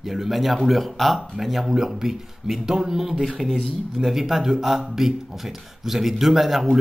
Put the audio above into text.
Il y a le Magna Ruler A, Magna Ruler B. Mais dans le nom des frénésies, vous n'avez pas de A, B en fait. Vous avez deux Magna.